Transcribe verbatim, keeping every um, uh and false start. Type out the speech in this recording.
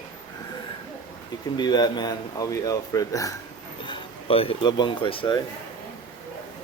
You can be Batman, I'll be Alfred. ໄປລະເບິ່ງຂ້ອຍໃສ່.